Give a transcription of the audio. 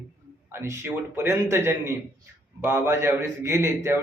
आणि शेवटपर्यंत ज्यांनी बाबा ज्यावेळेस गेले त्यावेळेस.